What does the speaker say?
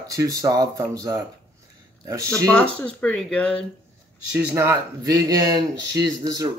Two solid thumbs up. Now the pasta's pretty good. She's not vegan. This is a